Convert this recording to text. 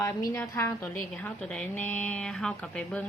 มีแนวทางตัวเลขให้เฮาตัวใดแน่เฮาก็ไปเบิ่ง